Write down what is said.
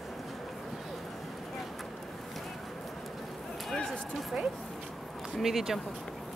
What is this, Too Faced? Media jumper.